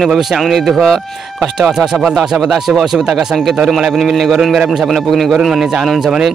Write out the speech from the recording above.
भविष्य आउने दुःख कष्ट अथवा सफलता असफलता शुभ अशुभताका सङ्केतहरू मलाई पनि मिल्ने गरून्, मेरा पनि सपना पुग्ने गरून् भन्ने चाहनुहुन्छ भने।